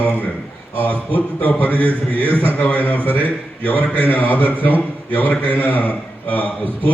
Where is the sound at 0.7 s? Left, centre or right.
Left.